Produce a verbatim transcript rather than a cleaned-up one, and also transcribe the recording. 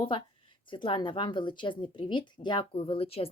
Світлана, вам величезний привіт. Дякую величезне.